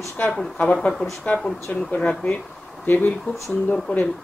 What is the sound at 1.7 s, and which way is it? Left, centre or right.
Speech, left.